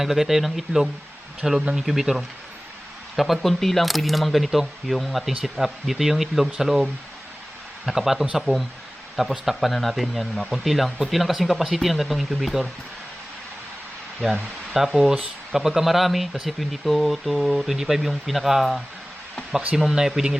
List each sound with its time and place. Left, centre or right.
0.0 s speech: centre
1.8 s speech: centre
7.9 s speech: centre
14.2 s speech: centre
14.8 s speech: centre